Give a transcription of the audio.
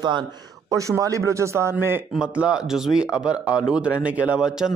और शुमाली बलूचिस्तान में मतला जुज़वी अबर आलूद रहने के अलावा चंद।